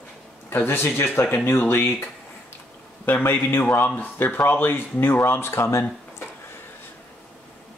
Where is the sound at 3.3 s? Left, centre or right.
Left.